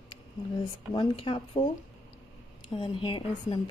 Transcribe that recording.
That is one capful. And then here is number